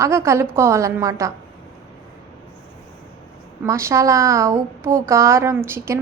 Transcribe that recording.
బాగా కలుపుకోవాలన్నమాట. మసాలా, ఉప్పు, కారం, చికెన్.